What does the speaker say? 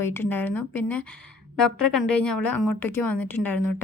പോയിട്ടുണ്ടായിരുന്നു. പിന്നെ ഡോക്ടറെ കണ്ടു കഴിഞ്ഞാൽ അവൾ അങ്ങോട്ടേക്ക് വന്നിട്ടുണ്ടായിരുന്നു കേട്ടോ.